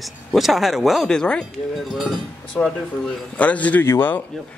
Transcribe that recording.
What you all had to weld this, right? Yeah, we had to weld it. That's what I do for a living. Oh, that's what you do, you weld? Yep.